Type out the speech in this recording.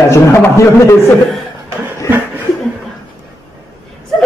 Cenah mayonnaise.